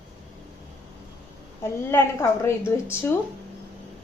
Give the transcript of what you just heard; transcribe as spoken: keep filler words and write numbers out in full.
എല്ലാവരും കവർ ചെയ്ത് വെച്ചു.